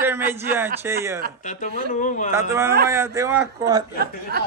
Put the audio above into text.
Intermediante aí, ó. Tá tomando uma. Tá tomando uma, tem uma cota.